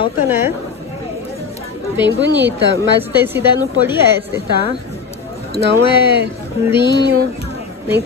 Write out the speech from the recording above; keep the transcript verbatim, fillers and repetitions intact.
Alta, né? Bem bonita, mas o tecido é no poliéster, tá? Não é linho, nem